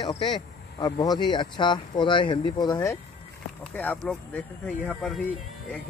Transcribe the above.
Okay, और बहुत ही अच्छा पौधा है, हेल्दी पौधा है। ओके, आप लोग देख सकते हैं यहाँ पर भी एक।